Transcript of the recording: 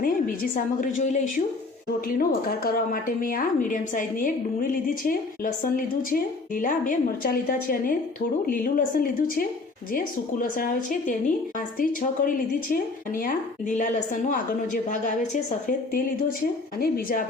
અને બીજી સામગ્રી જોઈ લઈશું. રોટલીનો વઘાર કરવા માટે મેં આ મીડિયમ સાઇઝની એક ડુંગળી લીધી છે, લસણ લીધું છે, લીલા બે મરચાં લીધા છે અને થોડું લીલું લસણ લીધું છે. જે સૂકું લસણ આવે છે તેની 5થી 6 કળી લીધી છે અને આ લીલા લસણનો આગળનો જે ભાગ આવે છે સફેદ તે લીધો છે. અને બીજા